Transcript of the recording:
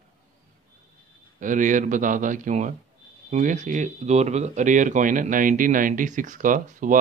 Rare बताता क्यों है, क्योंकि ये 2 रुपये का रेयर कॉइन है, 1996 का।